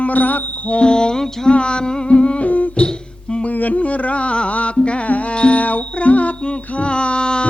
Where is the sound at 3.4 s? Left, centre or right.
Left.